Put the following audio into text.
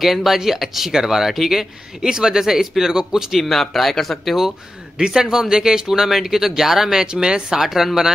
गेंदबाजी अच्छी करवा रहा है, ठीक है। इस वजह से इस प्लेयर को कुछ टीम में आप ट्राई कर सकते हो। रिसेंट फॉर्म देखें इस टूर्नामेंट की तो 11 मैच में 60 रन बनाए।